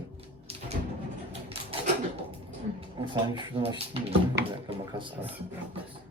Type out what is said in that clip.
Sanki şuradan açtım ya. Bir dakika, makasla.